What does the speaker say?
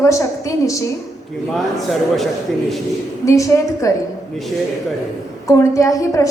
शक्तीनिशी किमान सर्व शक्तीनिशी निषेध करीन. निषेध करेन. कोणत्याही.